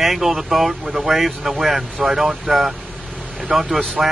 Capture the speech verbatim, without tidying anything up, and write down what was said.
Angle the boat with the waves and the wind, so I don't, uh, I don't do a slam.